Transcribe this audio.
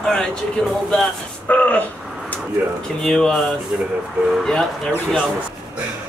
All right, you can hold that. Ugh. Yeah. Can you, You're gonna have to. Yep, there we go.